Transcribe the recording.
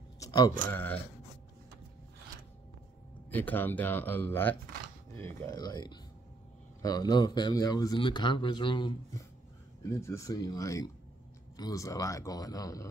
All right. It calmed down a lot. It got like, I don't know, family. I was in the conference room and it just seemed like it was a lot going on.